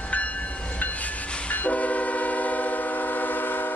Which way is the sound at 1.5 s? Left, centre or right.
Left.